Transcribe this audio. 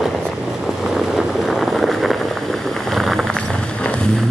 (no speech)